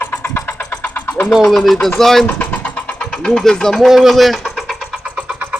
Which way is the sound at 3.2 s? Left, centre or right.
Centre.